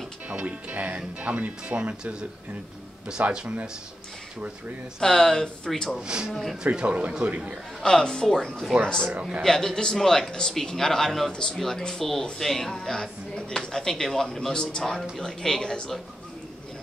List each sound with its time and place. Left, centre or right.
0.3 s speech: right
5.0 s speech: centre
6.0 s speech: centre
7.8 s speech: centre